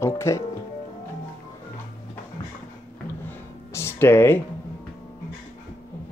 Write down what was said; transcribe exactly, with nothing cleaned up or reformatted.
Okay. Stay.